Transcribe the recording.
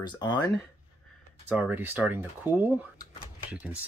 Is on. It's already starting to cool. As you can see.